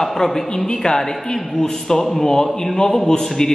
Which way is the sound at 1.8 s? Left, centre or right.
Centre.